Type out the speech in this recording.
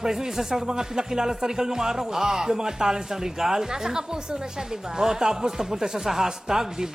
Isa sa mga pinakilala sa Regal nung araw, eh. Yung mga talents ng Regal. Nasa Kapuso na siya, di ba? Oh, tapos napunta siya sa hashtag, di